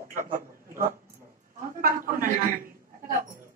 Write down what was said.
పక్కకుండండి.